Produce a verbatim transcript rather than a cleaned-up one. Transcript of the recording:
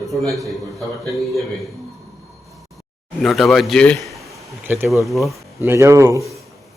টোটন আছে, ওর খাবারটা নিয়ে যাবে। নটা বাজছে, খেতে বসবো। মেজাবু।